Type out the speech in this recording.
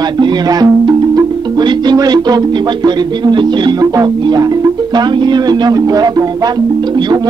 Atira. Kodi tiŋo i kop tipo a cwari bino te celo kok ya. Ka yin ineko cwara boŋo bal, piu.